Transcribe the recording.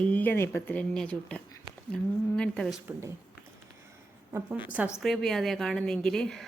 വലിയ നെയ്പ്പത്തിൽ തന്നെയാണ് ചുട്ട. അങ്ങനത്തെ വിശപ്പുണ്ട്. അപ്പം സബ്സ്ക്രൈബ് ചെയ്യാതെ കാണുന്നെങ്കിൽ.